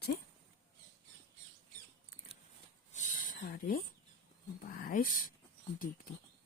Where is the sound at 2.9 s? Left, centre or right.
Left.